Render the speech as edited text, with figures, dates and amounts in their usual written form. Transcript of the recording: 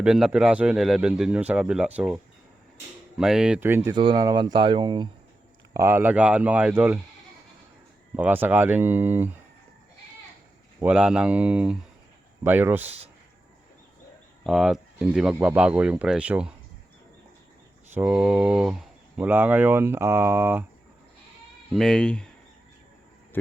Na piraso yun, 11 din yun sa kabila. So may 22 na naman tayong alagaan, mga idol. Baka sakaling wala nang virus at hindi magbabago yung presyo. So mula ngayon, May.